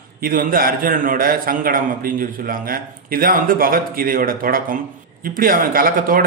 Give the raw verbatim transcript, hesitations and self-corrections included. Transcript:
இது வந்து அர்ஜுனனோட சங்கடம் அப்படின்னு சொல்லி சொல்லுவாங்க. இதுதான் வந்து பகவத்கீதையோட தொடக்கம். இப்படி அவன் கலக்கத்தோட.